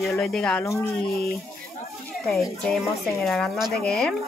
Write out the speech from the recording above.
Loi dega olongi. Te ecche mo sengeragan no degem.